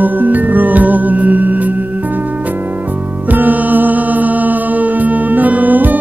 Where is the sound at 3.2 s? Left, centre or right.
Right.